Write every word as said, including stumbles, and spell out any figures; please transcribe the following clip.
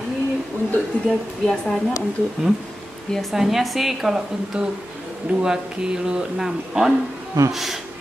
Ini untuk tiga biasanya untuk Hmm? biasanya sih kalau untuk dua kilo enam on Hmm.